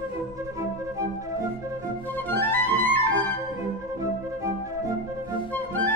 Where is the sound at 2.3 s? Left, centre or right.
Centre.